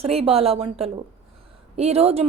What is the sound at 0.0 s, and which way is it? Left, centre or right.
A woman's voice, right.